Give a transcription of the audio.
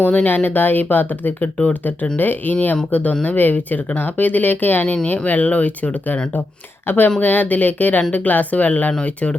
മൂന്ന് ഞാനിതാ ഈ പാത്രത്തിലേക്ക് ഇട്ട് കൊടുത്തിട്ടുണ്ട്. ഇനി നമുക്കിതൊന്ന് വേവിച്ചെടുക്കണം. അപ്പോൾ ഇതിലേക്ക് ഞാനിനി വെള്ളം ഒഴിച്ച് കൊടുക്കുകയാണ് കേട്ടോ. അപ്പോൾ നമുക്ക് അതിലേക്ക് 2 ഗ്ലാസ് വെള്ളമാണ് ഒഴിച്ച് കൊടുക്കുന്നത്.